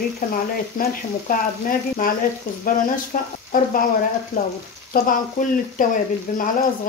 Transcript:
معلقه ملح، مكعب ماجي، معلقه كزبره ناشفة، 4 ورقات لورا. طبعا كل التوابل بمعلقه صغيرة.